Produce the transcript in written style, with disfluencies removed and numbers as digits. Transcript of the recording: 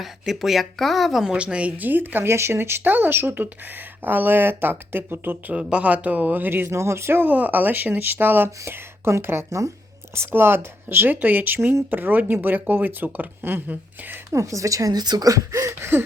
Типу як кава, можна і діткам. Я ще не читала, що тут, але так, типу, тут багато різного всього, але ще не читала конкретно. Склад: жито, ячмінь, природній буряковий цукор. Угу. Ну, звичайний цукор.